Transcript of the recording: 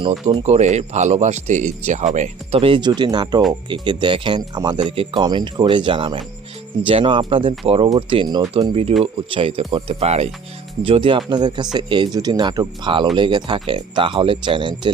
নতুন করে ভালোবাসতে ইচ্ছে হবে। তবে এই জুটি নাটক কে কে দেখেন আমাদেরকে কমেন্ট করে জানাবেন, যেন আপনাদের পরবর্তী নতুন ভিডিও উৎসাহিত করতে পারে। যদি আপনাদের কাছে এই জুটি নাটক ভালো লেগে থাকে তাহলে চ্যানেলটি